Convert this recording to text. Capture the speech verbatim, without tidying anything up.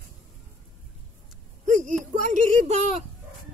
Huy, kuan diri ba?